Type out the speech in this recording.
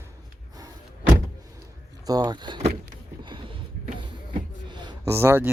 Так. Задні.